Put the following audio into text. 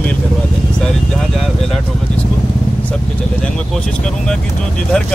Mail करवा देंगे सारे, जहाँ जहाँ अलर्ट होगा जिसको सबके चले जाएंगे। मैं कोशिश करूँगा कि जो जिधर का।